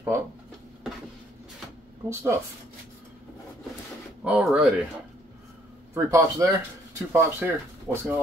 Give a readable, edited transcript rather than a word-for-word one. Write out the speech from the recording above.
Pop. Cool stuff. Alrighty. 3 pops there, 2 pops here. What's going to